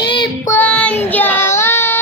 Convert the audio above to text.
Penjara.